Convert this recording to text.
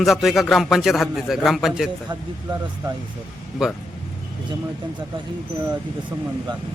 जातोय का ग्रामपंचायत हद्दीचा? ग्रामपंचायत. हद्दीतला रस्ता आहे सर. त्याच्यामुळे त्यांचा काही तिथं संबंध राहत नाही.